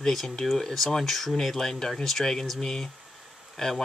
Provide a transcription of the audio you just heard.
They can do. If someone Trunade Light and Darkness Dragons me at